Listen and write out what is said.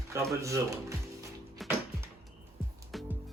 Кабель живлення.